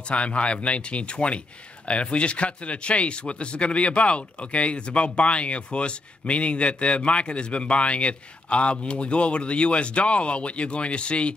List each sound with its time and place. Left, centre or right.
0.1 s speech: left